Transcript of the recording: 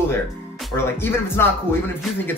there. Or like, even if it's not cool, even if you think it's